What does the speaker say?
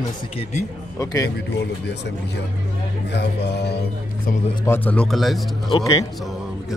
CKD. Okay. And we do all of the assembly here. We have some of the parts are localized as well. So we get